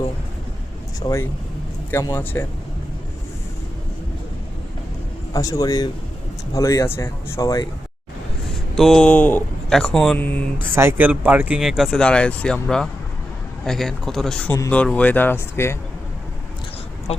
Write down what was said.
সবাই কেমন আছেন? আশা করি ভালোই আছেন সবাই। তো এখন সাইকেল পার্কিংয়ের কাছে দাঁড়ায় আছি আমরা। দেখেন কতটা সুন্দর ওয়েদার আজকে।